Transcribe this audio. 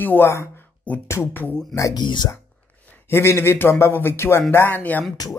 Utupu na giza. Hivi ni vitu ambavyo vikiwa ndani ya mtu.